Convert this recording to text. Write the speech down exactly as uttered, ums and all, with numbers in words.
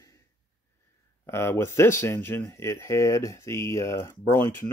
Uh, with this engine, it had the uh, Burlington.